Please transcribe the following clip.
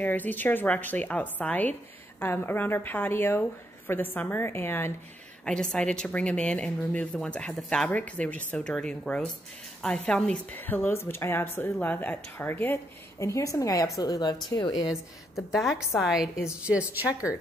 These chairs were actually outside around our patio for the summer, and I decided to bring them in and remove the ones that had the fabric because they were just so dirty and gross. I found these pillows, which I absolutely love, at Target. And here's something I absolutely love too, is the back side is just checkered.